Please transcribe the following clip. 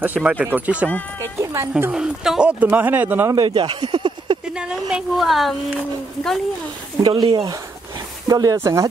Nó chỉ mai từ cầu chí xong. Cái chị mình tung tung. Ô, tụi nó thế này, tụi nó bây giờ. Tụi nó lúc bây giờ Gao Lia. Gao Lia. Gao Lia sẵn.